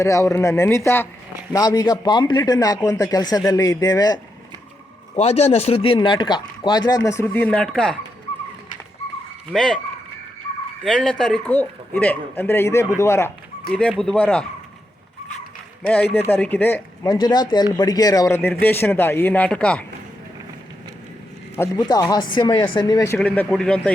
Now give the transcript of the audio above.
ಅವರನ್ನು ನೆನೀತಾ ನಾವೀಗ ಪಾಂಪ್ಲೆಟನ್ನು ಹಾಕುವಂಥ ಕೆಲಸದಲ್ಲಿ ಇದ್ದೇವೆ. ಖ್ವಾಜಾ ನಸ್ರುದ್ದೀನ್ ನಾಟಕ, ಖ್ವಾಜಾ ನಸ್ರುದ್ದೀನ್ ನಾಟಕ ಮೇ 7ನೇ ತಾರೀಕು ಇದೆ. ಅಂದರೆ ಇದೇ ಬುಧವಾರ ಮೇ 5ನೇ ತಾರೀಕಿದೆ. ಮಂಜುನಾಥ್ ಎಲ್ ಬಡಿಗೇರ್ ಅವರ ನಿರ್ದೇಶನದ ಈ ನಾಟಕ ಅದ್ಭುತ ಹಾಸ್ಯಮಯ ಸನ್ನಿವೇಶಗಳಿಂದ ಕೂಡಿರುವಂಥ.